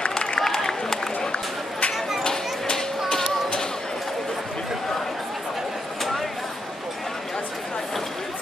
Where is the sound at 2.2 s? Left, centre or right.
Left.